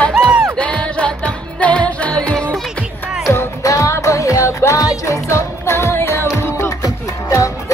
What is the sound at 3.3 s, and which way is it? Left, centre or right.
Music, left.